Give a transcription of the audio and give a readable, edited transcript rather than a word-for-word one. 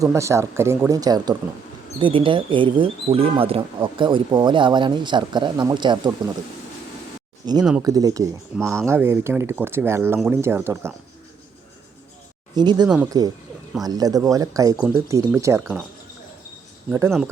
തുണ്ട ശർക്കരയും കൂടിയും ചേർത്ത് കൊടുക്കണം. ഇതിന്റെ എരിവ്, പുളി, മധുരം ഒക്കെ ഒരുപോലെ ആവാനാണ് ഈ ശർക്കര നമ്മൾ ചേർത്ത് കൊടുക്കുന്നത്. ഇനി നമുക്കിതിലേക്ക് മാങ്ങ വേവിക്കാൻ വേണ്ടിയിട്ട് കുറച്ച് വെള്ളം കൂടിയും ചേർത്ത് കൊടുക്കാം. ഇനി ഇത് നമുക്ക് നല്ലതുപോലെ കൈകൊണ്ട് തിരുമ്പി ചേർക്കണം. എന്നിട്ട് നമുക്ക്.